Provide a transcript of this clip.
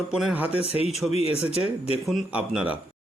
দর্পণের হাতে সেই ছবি এসেছে, দেখুন আপনারা।